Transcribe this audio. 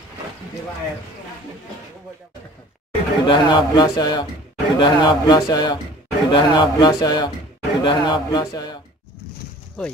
Sudah nyablas saya, sudah nyablas saya, sudah nyablas saya, sudah nyablas saya.